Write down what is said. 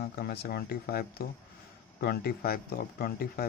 कम है 75 तो 25, तो अब 25।